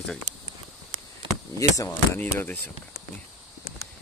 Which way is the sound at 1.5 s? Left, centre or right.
Left.